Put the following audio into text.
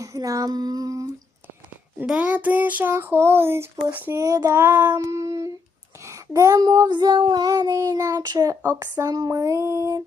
Нам, де тиша ходить по слідам, де мов зелений, наче оксамит.